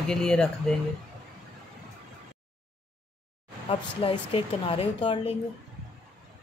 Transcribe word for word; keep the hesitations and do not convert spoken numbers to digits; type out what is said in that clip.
के लिए रख देंगे। अब स्लाइस के किनारे उतार लेंगे।